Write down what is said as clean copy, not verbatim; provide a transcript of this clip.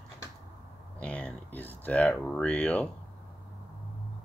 And is that real?